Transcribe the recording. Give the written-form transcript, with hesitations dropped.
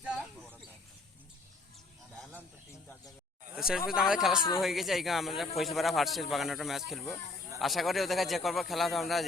তো শেষ পর্যন্ত আমাদের খেলা শুরু হয়ে গেছে। এইখানে আমরা ফৈসপাড়া ভার্সেস বাগানাটা ম্যাচ খেলবো। আশা করি ওদের যে করবো খেলা হবে আমরা।